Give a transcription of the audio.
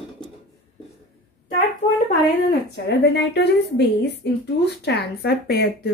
Third point പറയുന്നതെന്ന് വെച്ചാൽ the nitrogenous base in two strands are paired.